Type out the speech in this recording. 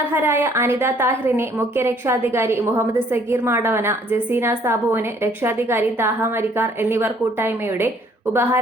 അർഹരായ അനിത താഹിറിനെ മുഖ്യ രക്ഷാധികാരി മുഹമ്മദ് സഗീർ മാടവന, ജസീന സാബുവിന് രക്ഷാധികാരി താഹ മരിക്കാർ എന്നിവർ കൂട്ടായ്മയുടെ ഉപഹാര.